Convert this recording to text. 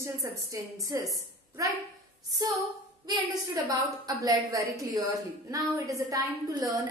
Substances, right? So we understood about a blood very clearly. Now it is a time to learn